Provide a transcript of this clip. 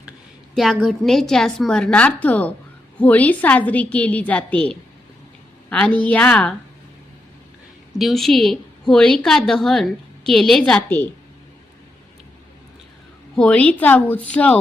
त्या घटनेच्या स्मरणार्थ होळी साजरी केली जाते आणि या दिवशी होळिका दहन केले जाते. होळीचा उत्सव.